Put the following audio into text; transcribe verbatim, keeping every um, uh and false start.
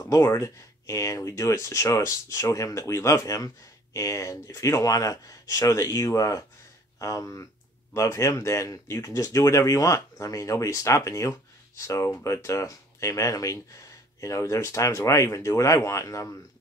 Lord, and we do it to show us, show Him that we love Him. And if you don't wanna show that you, uh, um, love Him, then you can just do whatever you want. I mean, nobody's stopping you. So, but, uh, amen. I mean, you know, there's times where I even do what I want, and I'm